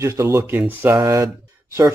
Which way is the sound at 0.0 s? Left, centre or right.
Right.